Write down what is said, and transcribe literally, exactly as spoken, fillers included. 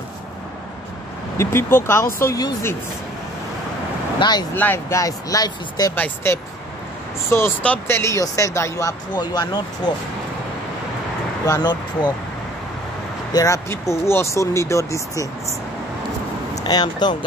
The people can also use it. That is life, guys. Life is step by step. So stop telling yourself that you are poor. You are not poor. You are not poor. There are people who also need all these things. I am done.